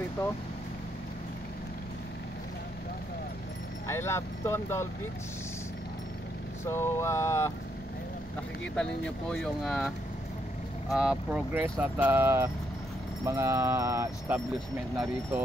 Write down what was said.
Ito. I love Tondol Beach. So, nakikita ninyo po yung progress at mga establishment na rito.